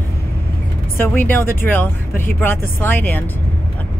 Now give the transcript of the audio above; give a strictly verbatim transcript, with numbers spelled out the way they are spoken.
So we know the drill, but he brought the slide in.